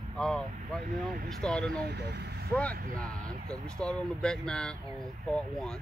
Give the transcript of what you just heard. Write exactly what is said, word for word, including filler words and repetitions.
Uh, right now, we started on the front nine, because we started on the back nine on part one.